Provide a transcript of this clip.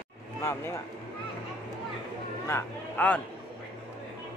មកនេះមកណាអូន។